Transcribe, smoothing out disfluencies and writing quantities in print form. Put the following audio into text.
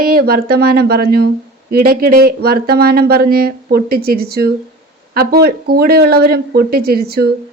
വർത്തമാനം പറഞ്ഞു. ഇടയ്ക്കിടെ വർത്തമാനം പറഞ്ഞ് പൊട്ടിച്ചിരിച്ചു. അപ്പോൾ കൂടെയുള്ളവരും പൊട്ടിച്ചിരിച്ചു.